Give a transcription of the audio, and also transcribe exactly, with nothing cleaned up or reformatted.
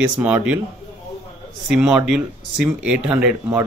S module, SIM module, SIM eight hundred module.